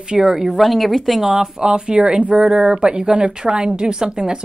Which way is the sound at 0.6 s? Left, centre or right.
Centre.